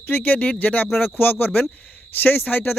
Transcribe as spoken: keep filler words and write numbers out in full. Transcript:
Cricket ইট যেটা আপনারা খোয়া করবেন সেই সাইডটাতে।